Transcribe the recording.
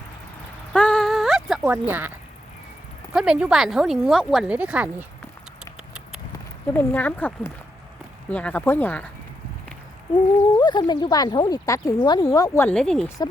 ป๊าด สะออนหญ้า คันแม่นอยู่บ้านเฮานี่งัวอ้วนเลยเด้อค่ะนี่ จะเป็นงามค่ะคุณ หญ้ากับพ่อหญ้า อู้ย คันแม่นอยู่บ้านเฮานี่ตัดให้งัวนี่งัวอ้วนเลยเด้นี่